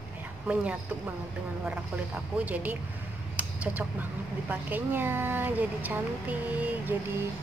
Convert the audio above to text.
Ya, menyatu banget dengan warna kulit aku, jadi cocok banget dipakainya, jadi cantik, jadi.